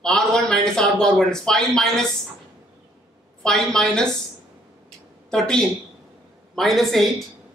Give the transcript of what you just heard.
R1 minus R bar 1 is 5 minus 5 minus 13 minus 8.